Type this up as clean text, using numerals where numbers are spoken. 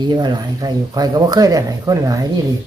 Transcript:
ว่าหลายใครอยู่ ข้อยก็บ่เคยได้ให้คนหลายนี่